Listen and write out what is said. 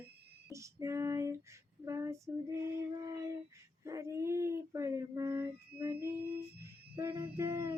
কৃষ্ণায় বাসুদেবায় হরে পরমাত্মনে প্রণত।